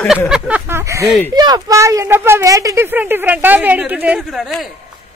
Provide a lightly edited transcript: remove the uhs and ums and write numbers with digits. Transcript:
அப்பா என்னப்பா வேட்டு டிஃபரெண்ட் டிஃபரெண்டா வேடிக்குது.